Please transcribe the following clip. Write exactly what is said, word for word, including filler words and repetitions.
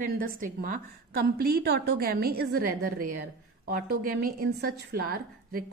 And the stigma, complete autogamy is rather rare. Autogamy in such flower.